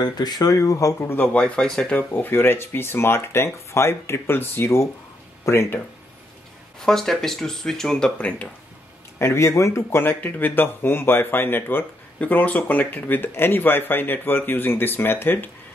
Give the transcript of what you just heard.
Going to show you how to do the Wi-Fi setup of your HP Smart Tank 5000 printer. First step is to switch on the printer, and we are going to connect it with the home Wi-Fi network. You can also connect it with any Wi-Fi network using this method.